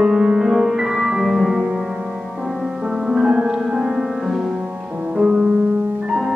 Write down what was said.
(no speech)